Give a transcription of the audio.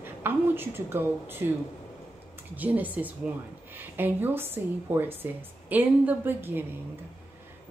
I want you to go to Genesis 1, and you'll see where it says, in the beginning,